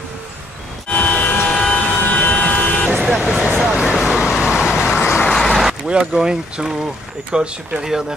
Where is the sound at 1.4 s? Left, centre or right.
Centre.